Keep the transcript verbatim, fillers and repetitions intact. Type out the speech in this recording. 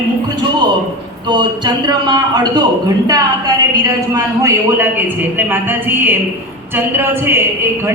મુખ જુઓ તો ચંદ્રમાં અડધો ઘંટા આકારે બિરાજમાન હોય એવો લાગે છે. એટલે માતાજીએ ચંદ્ર છે એ.